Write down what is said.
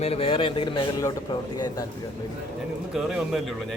വേറെ എന്തെങ്കിലും മേഖലയിലോട്ട് പ്രവർത്തിക്കാൻ താല്പര്യമുണ്ടോ? ഞാൻ ഇന്ന് കയറി വന്നല്ലേ ഉള്ളൂ. ഞാൻ.